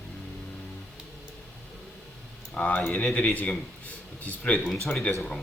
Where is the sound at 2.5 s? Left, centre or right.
Left.